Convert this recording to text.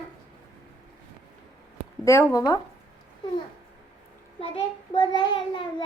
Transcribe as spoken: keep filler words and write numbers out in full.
দেও বাবা।